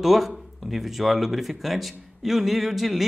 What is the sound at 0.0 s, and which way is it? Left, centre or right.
Speech, centre.